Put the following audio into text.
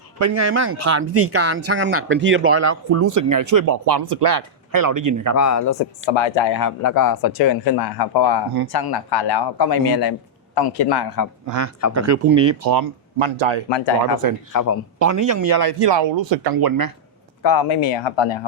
เป็นไงมั่งผ่านพิธีการชั่งน้ำหนักเป็นที่เรียบร้อยแล้ว คุณรู้สึกไงช่วยบอกความรู้สึกแรกให้เราได้ยินหน่อยครับ ก็รู้สึกสบายใจครับ แล้วก็สดชื่นขึ้นมาครับ เพราะว่า อือฮึ ชั่งหนักผ่านแล้วก็ไม่มีอะไรต้องคิดมากครับ นะฮะ ครับผม ก็คือพรุ่งนี้พร้อมมั่นใจ มั่นใจครับ 100% ครับผม ตอนนี้ยังมีอะไรที่เรารู้สึกกังวลไหม ก็ไม่มีครับตอนนี้ครับ